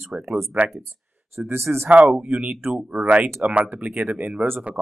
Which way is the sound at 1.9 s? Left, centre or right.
Right.